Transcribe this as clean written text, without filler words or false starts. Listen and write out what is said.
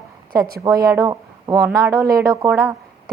చచ్చిపోయాడో ఉన్నాడో లేడో కూడా.